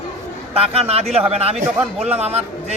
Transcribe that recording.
টাকা না দিলে হবে না। আমি তখন বললাম আমার যে